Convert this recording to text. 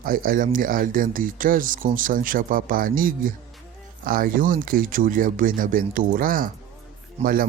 Ay alam ni Alden Richards kung saan siya papanig. Ayon kay Julia Buenaventura, malamang.